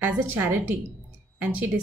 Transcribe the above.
as a charity, and she